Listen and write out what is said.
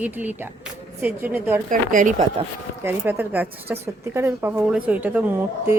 ইডলিটা, সের জন্য দরকার ক্যারি পাতা। ক্যারি পাতার গাছটা সত্যিকারের পাপা বলেছে ওইটা তো মরতে।